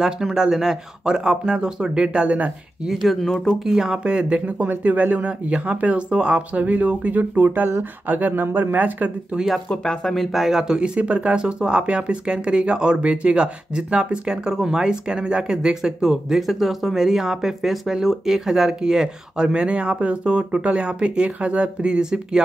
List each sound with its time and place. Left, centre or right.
0.0 s speech: centre
2.9 s speech: centre
3.2 s speech: centre
3.5 s speech: centre
6.6 s speech: right
9.7 s speech: centre
10.1 s speech: centre
11.0 s speech: right